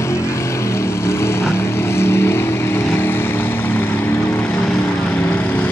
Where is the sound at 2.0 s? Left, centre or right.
Left.